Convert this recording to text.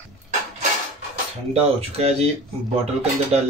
ठंडा हो चुका है जी, बॉटल के अंदर डाल।